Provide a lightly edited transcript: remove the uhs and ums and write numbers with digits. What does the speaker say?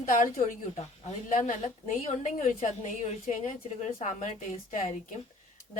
താളിച്ചൊഴിക്കും കേട്ടോ, അതില്ലാന്നല്ല. നെയ്യ് ഉണ്ടെങ്കിൽ ഒഴിച്ചാൽ, അത് നെയ്യ് ഒഴിച്ചു കഴിഞ്ഞാൽ ഇച്ചിരി കൂടി സാമ്പാർ ടേസ്റ്റ് ആയിരിക്കും.